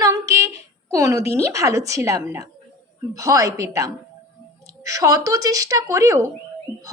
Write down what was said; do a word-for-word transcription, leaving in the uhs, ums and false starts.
অঙ্কে কোনোদিনই ভালো ছিলাম না, ভয় পেতাম। শত চেষ্টা করেও।